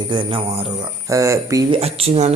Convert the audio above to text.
തന്നെ മാറുക. PV Achuthanandan.